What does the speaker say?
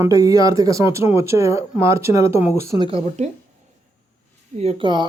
అంటే ఈ ఆర్థిక సంవత్సరం వచ్చే మార్చి నెలతో ముగుస్తుంది కాబట్టి ఈ యొక్క.